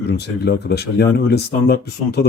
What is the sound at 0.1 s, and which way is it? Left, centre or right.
Speech, left.